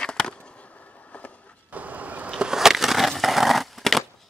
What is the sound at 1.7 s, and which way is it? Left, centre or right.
Vehicle, right.